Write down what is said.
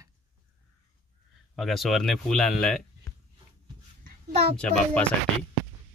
बघा, स्वरने फुल आणलंय आमच्या बाप्पासाठी.